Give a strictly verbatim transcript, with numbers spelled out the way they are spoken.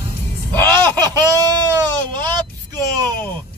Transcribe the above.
O, łapsko!